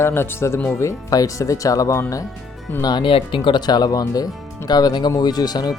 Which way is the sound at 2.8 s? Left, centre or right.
Left.